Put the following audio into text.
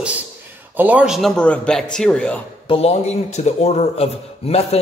A large number of bacteria belonging to the order of